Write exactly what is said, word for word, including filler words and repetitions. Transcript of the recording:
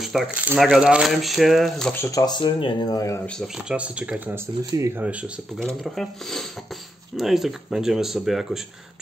Już tak nagadałem się, zawsze czasy. Nie, nie nagadałem się zawsze czasy. Czekajcie na następny filmik, ale jeszcze sobie pogadam trochę. No i tak będziemy sobie jakoś.